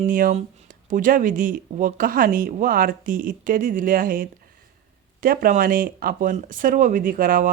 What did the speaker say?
नियम, पूजाविधी व कहाणी व आरती इत्यादी दिले आहेत. त्याप्रमाणे आपण सर्व विधी करावा.